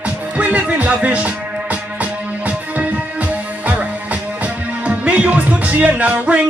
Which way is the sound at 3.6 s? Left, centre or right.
Right.